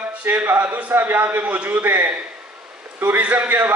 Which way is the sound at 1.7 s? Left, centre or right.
Right.